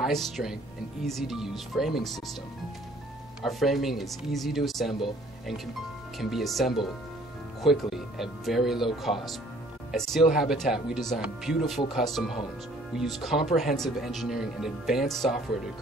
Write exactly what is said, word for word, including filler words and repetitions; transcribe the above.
High strength and easy to use framing system. Our framing is easy to assemble and can, can be assembled quickly at very low cost. At Steel Habitat, we design beautiful custom homes. We use comprehensive engineering and advanced software to